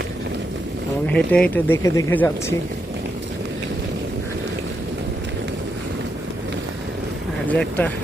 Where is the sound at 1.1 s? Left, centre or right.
Centre.